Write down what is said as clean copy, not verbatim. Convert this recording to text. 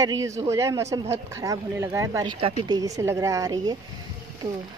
Reuse हो जाए। मौसम बहुत ख़राब होने लगा है, बारिश काफ़ी तेज़ी से लग रहा आ रही है। तो।